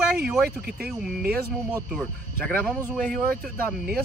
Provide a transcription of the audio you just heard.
O R8 que tem o mesmo motor. Já gravamos o R8 da mesma